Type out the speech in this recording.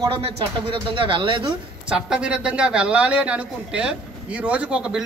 కూడా మేము చట్టవిరుద్ధంగా వెళ్ళలేదు. చట్టవిరుద్ధంగా వెళ్ళాలి అని అనుకుంటే ఈ రోజుకు ఒక